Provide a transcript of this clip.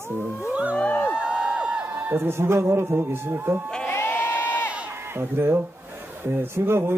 어떻게 즐거운 하루 되고 계십니까? 아, 그래요? 네, 즐거워.